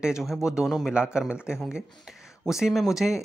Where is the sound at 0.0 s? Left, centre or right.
Centre.